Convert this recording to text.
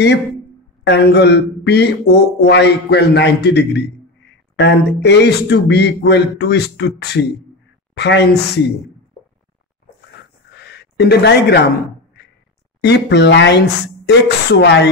If angle POY equal 90 degree and A is to B equal 2 is to 3, find C. In the diagram, if lines XY